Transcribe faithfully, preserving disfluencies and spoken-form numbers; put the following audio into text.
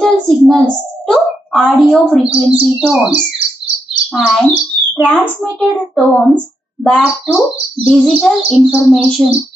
Signals to audio frequency tones and transmitted tones back to digital information.